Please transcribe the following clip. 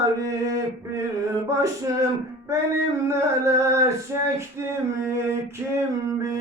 Garip bir başım, benim neler çektiğimi kim bilir.